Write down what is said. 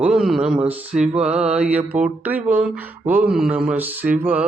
ஓம் நம சிவாய போற்றிவோம். ஓம் நம சிவாய.